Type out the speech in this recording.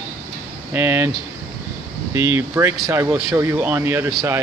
And the brakes I will show you on the other side.